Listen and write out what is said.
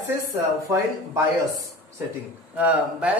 Access file BIOS setting. BIOS.